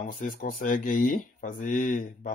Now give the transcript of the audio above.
Então vocês conseguem aí fazer